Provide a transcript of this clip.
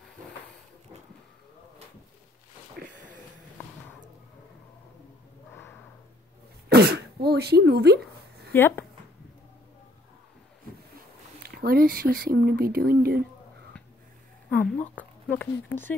Whoa, is she moving? Yep. What does she seem to be doing, dude? Look and you can see.